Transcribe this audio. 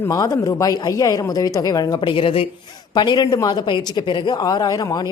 மாதம் ரூபாய் 5000 உதவித்தொகை வழங்கப்படுகிறது. 12 மாத பயிற்சிக்கு பிறகு 6000 மானியம்.